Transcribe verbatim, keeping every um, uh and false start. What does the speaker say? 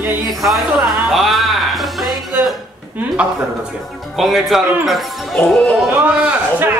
いやいや、かわいそうだな。おい。フェイク。ん？あったろくがつ。今月はろくがつ。おお。よっしゃ。